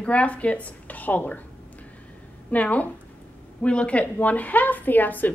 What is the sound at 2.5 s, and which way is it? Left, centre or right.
A woman's voice, left.